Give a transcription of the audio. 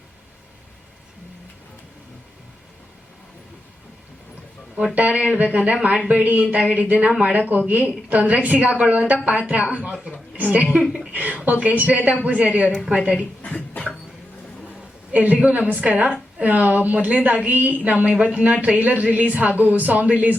ಒಟ್ಟಾರೆ ಹೇಳ್ಬೇಕಂದ್ರೆ ಮಾಡಬೇಡಿ ಅಂತ ಹೇಳಿದ್ದನ್ನ ಮಾಡಕ್ ಹೋಗಿ ತೊಂದ್ರೆಗೆ ಸಿಗಾಕೊಳ್ಳುವಂತ ಪಾತ್ರ ಅಷ್ಟೇ. ಓಕೆ, ಶ್ವೇತಾ ಪೂಜಾರಿ ಅವರೇ ಮಾತಾಡಿ. ಎಲ್ರಿಗೂ ನಮಸ್ಕಾರ. ಮೊದಲನೇದಾಗಿ ನಮ್ಮ ಇವತ್ತಿನ ಟ್ರೈಲರ್ ರಿಲೀಸ್ ಹಾಗೂ ಸಾಂಗ್ ರಿಲೀಸ್.